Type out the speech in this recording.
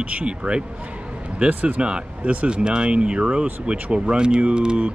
Cheap, right? This is not. This is 9 euros, which will run you,